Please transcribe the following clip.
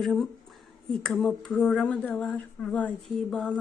Yıkama programı da var. Wi-Fi bağlantı.